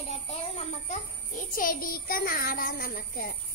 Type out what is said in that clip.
നമുക്ക് ഈ ചെടിയൊക്കെ നാടാം നമുക്ക്.